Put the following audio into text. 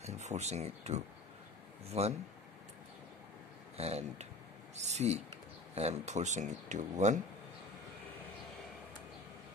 I am forcing it to 1, and C I am forcing it to 1.